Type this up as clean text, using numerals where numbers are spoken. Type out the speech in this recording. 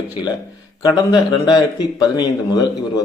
கட்சியில் கடந்த 2015 முதல் இவர்.